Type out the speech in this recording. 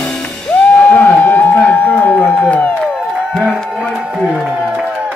All right, that's Matt Farrell right there. Pat Whitefield.